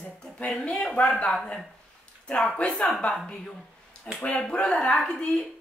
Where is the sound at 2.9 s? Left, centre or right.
Centre.